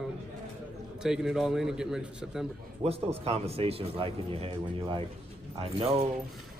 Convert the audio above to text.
Taking it all in and getting ready for September. What's those conversations like in your head when you're like, I know